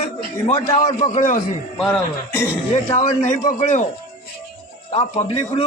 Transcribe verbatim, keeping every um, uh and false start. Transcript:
એમાં ટાવર પકડ્યો છે. બરાબર. એ ટાવર નહીં પકડ્યો. આ પબ્લિકનું.